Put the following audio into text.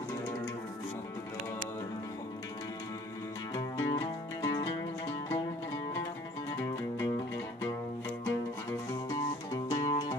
مقدار حبي.